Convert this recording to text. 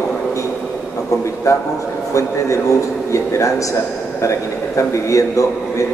Aquí nos convirtamos en fuente de luz y esperanza para quienes están viviendo momentos.